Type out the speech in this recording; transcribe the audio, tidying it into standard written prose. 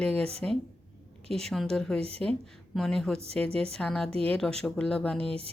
গেছে, কি সুন্দর হয়েছে, মনে হচ্ছে যে ছানা দিয়ে রসগোল্লা বানিয়েছি।